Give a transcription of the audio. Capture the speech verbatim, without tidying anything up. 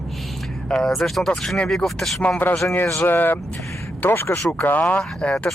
E, Zresztą ta skrzynia biegów też mam wrażenie, że troszkę szuka. E, Też.